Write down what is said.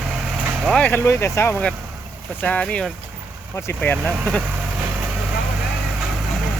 โอ้ยคันลุยแต่เช้ามันก็ภาษานี่มันฮอดสิแปนแล้ว